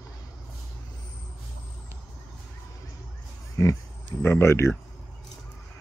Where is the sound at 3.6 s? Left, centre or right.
Left.